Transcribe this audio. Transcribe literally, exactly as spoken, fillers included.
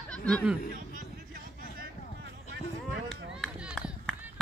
Mhm.